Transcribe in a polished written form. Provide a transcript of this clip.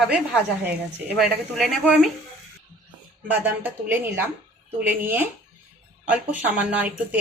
ভাজা হয়ে গেছে। এবার এটাকে তুলে নেব। আমি বাদামটা তুলে নিলাম। তুলে নিয়ে অল্প সামান্য আর একটু তেল।